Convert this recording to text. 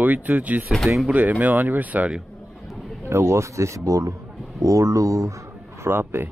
8 de setembro é meu aniversário. Eu gosto desse bolo. Bolo frappé.